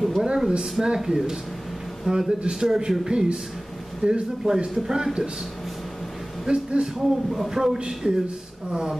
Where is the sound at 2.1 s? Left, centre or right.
Right.